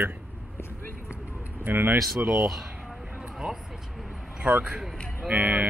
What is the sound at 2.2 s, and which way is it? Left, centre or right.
Speech, right.